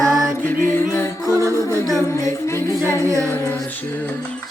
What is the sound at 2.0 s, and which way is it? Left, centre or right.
A capella, left.